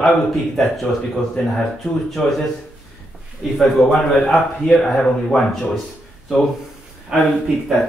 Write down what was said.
I will pick that choice because then I have two choices. If I go one rail up here, I have only one choice. So I will pick that.